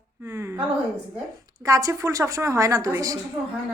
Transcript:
কালো হয়ে গেছে দেখ। গাছে ফুল সবসময় হয় না তো বেশি। হয় না।